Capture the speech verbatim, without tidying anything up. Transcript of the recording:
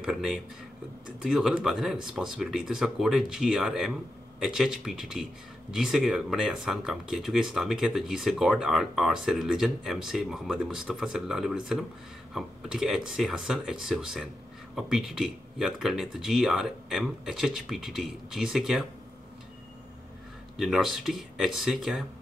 फिर नहीं, तो ये तो गलत बात है ना, रिस्पॉन्सिबिलिटी। तो इसका कोड है G R M H H P T T। जी से बड़े आसान काम किया, चूँकि इस्लामिक है तो जी से God, are are से रिलीजन, एम से मोहम्मद मुस्तफ़ा सल्लल्लाहु अलैहि वसल्लम, हम ठीक है, एच से हसन, एच से हुसैन, और P T T याद कर लें तो G R M H H P T T। जी से क्या? जनरसिटी, एच से क्या है?